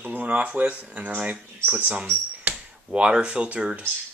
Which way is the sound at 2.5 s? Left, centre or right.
Right.